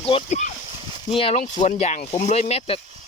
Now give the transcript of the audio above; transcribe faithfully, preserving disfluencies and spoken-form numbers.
กด เงียลงสวนยางผมเลยแม้แต่